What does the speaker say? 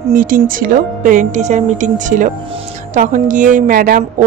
Meeting ছিল, parent teacher meeting ছিল। তখন গিয়ে ম্যাডাম।